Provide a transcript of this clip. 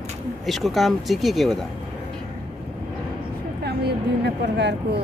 यसको काम चाहिँ के के हो त? यसको काम यो विभिन्न प्रकारको।